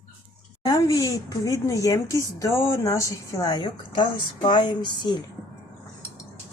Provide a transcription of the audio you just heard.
Беремо відповідну ємкість до наших філейок та висипаємо сіль.